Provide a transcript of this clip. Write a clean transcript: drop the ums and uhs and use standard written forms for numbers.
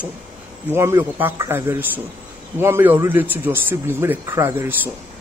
You want make your papa cry very soon. You want make your relative, your siblings, make they cry very soon.